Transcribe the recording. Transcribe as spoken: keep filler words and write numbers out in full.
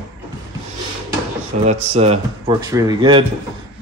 So that's uh, works really good.